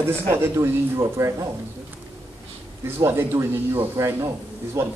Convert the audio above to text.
This is what they're doing in Europe right now. Isn't it? This is what they're doing in Europe right now. This is what the